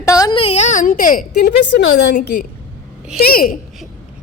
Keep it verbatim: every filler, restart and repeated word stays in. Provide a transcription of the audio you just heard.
Turn అయ్యా అంతే, తినిపిస్తున్నావు దానికి. తీ.